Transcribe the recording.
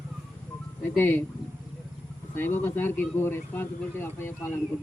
అయితే సాయిబాబా సార్కి ఇంకో రెస్పాన్సిబిలిటీ అప్పచెప్పాలనుకుంటున్నాను.